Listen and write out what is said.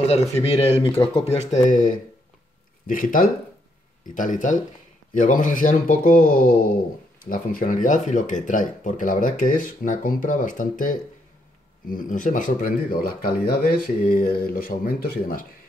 De recibir el microscopio este digital y tal y tal, y os vamos a enseñar un poco la funcionalidad y lo que trae, porque la verdad que es una compra bastante, no sé, me ha sorprendido las calidades y los aumentos y demás.